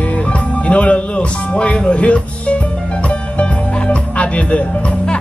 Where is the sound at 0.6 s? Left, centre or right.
Left.